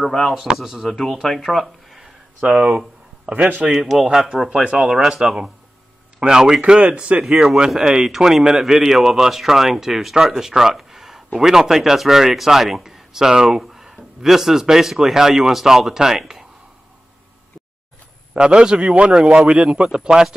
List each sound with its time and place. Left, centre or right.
0.3 s speech: centre
2.4 s speech: centre
3.7 s speech: centre
7.4 s speech: centre
18.3 s speech: centre